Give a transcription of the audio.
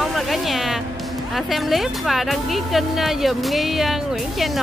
Mong là cả nhà xem clip và đăng ký kênh dùm Nghi Nguyễn Channel.